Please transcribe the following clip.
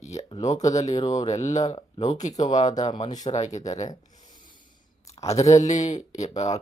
ಲೋಕದಲ್ಲಿ ಇರುವವರೆಲ್ಲ ಲೌಕಿಕವಾದ ಮನುಷ್ಯರಾಗಿದ್ದಾರೆ. ಅದರಲ್ಲಿ.